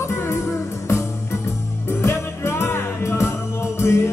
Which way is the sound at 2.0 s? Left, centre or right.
Left.